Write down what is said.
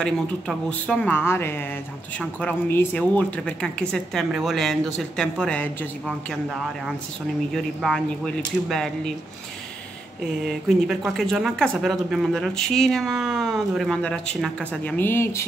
Faremo tutto agosto a mare, tanto c'è ancora un mese oltre, perché anche settembre volendo, se il tempo regge, si può anche andare, anzi sono i migliori bagni, quelli più belli. E quindi per qualche giorno a casa, però dobbiamo andare al cinema, dovremo andare a cena a casa di amici.